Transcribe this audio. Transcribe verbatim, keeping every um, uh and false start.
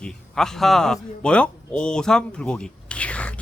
아하, 뭐요? 오삼 불고기.